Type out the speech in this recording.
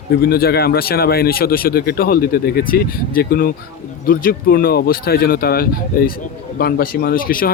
বিভিন্ন জায়গায় আমরা সেনাবাহিনীর সদস্যদেরকে টহল দিতে দেখেছি, যে কোনো দুর্যোগপূর্ণ অবস্থায় যেন তারা এই বানবাসী মানুষকে সহায়তা।